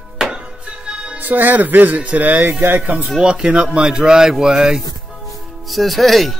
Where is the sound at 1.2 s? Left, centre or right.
Right.